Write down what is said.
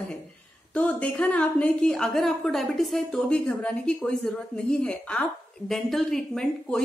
है। तो देखा ना आपने कि अगर आपको डायबिटीज है तो भी घबराने की कोई जरूरत नहीं है। आप डेंटल ट्रीटमेंट कोई